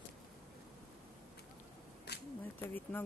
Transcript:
Это вид на